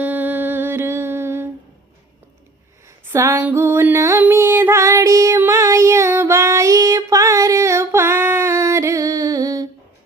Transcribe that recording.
सांगून मी धाडी माय बाई फार फार.